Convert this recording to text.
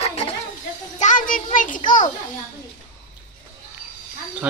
4 पछि।